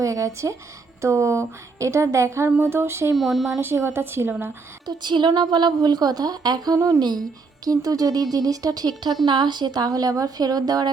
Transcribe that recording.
হয়ে গেছে। তো এটা দেখার মতো সেই মন মানসিকতা ছিল না। তো ছিল না বলা ভুল কথা, এখনও নেই। কিন্তু যদি জিনিসটা ঠিকঠাক না আসে তাহলে আবার ফেরত দেওয়ার।